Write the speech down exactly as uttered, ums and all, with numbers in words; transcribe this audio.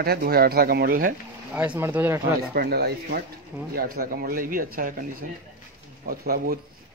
है, दो हज़ार अठारह का मॉडल है। आई स्मार्ट दो हज़ार अठारह का। स्प्लेंडर आई स्मार्ट, ये अठारह का मॉडल है, ये भी अच्छा है कंडीशन और थोड़ा बहुत।